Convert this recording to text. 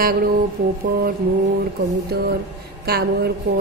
કાગડો, પોપટ, મોર, કબૂતર, કાબર.